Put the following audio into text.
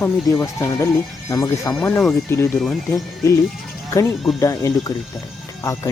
ಸ್ವಾಮಿ ದೇವಸ್ಥಾನದಲ್ಲಿ ನಮಗೆ ಸಾಮಾನ್ಯವಾಗಿ ತಿಳಿದಿರುವಂತೆ ಇಲ್ಲಿ ಕಣಿಗುಡ್ಡ ಎಂದು ಕರೆಯುತ್ತಾರೆ. ಆ.